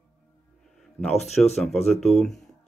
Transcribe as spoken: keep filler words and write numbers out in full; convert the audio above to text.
Naostřil jsem fazetu.